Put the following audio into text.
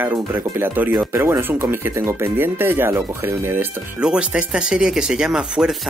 Un recopilatorio, pero bueno, es un cómic que tengo pendiente, ya lo cogeré un día de estos. Luego está esta serie que se llama Fuerza.